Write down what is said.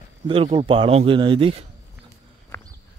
बिल्कुल पहाड़ों के नज़दीक।